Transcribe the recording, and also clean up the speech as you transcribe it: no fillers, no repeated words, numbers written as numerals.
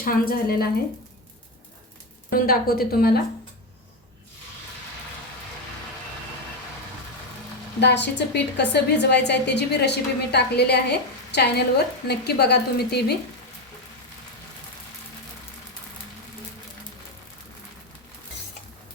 छान झालेलं आहे. करून दाखवते तुम्हाला. दाशीचं पीठ कसं भिजवायचं आहे त्याची बी रेसिपी मी टाकलेली आहे चॅनलवर, नक्की बघा तुम्ही ती बी.